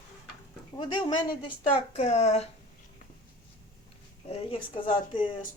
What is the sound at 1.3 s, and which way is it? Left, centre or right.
Speech, left.